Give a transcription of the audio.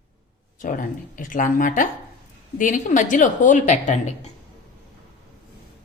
చూడండి ఇట్లా అన్నమాట. దీనికి మధ్యలో హోల్ పెట్టండి.